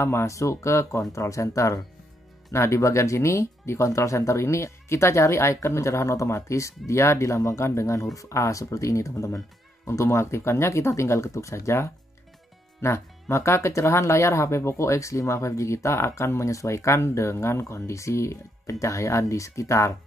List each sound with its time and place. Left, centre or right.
0.0 s speech: left